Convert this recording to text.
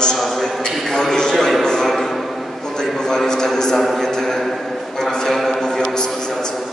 Warszawy. Kilka Oni podejmowali wtedy za mnie te parafialne obowiązki, za co